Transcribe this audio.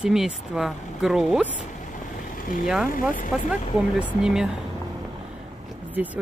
Семейство Гроус. И я вас познакомлю с ними. Здесь